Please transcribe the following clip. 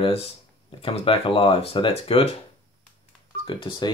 It is. It comes back alive, so that's good. It's good to see.